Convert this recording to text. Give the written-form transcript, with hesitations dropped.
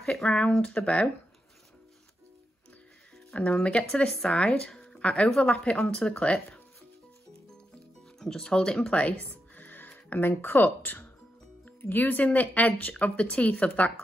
It round the bow, and then when we get to this side, I overlap it onto the clip and just hold it in place, and then cut using the edge of the teeth of that.